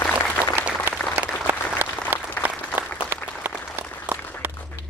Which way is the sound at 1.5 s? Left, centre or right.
Right.